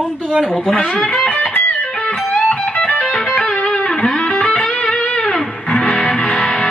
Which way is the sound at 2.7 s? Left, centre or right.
Left.